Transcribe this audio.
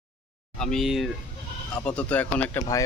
আমি আপাতত এখন একটা ভাই।